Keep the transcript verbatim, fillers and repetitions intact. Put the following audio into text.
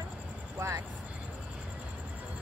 Wax.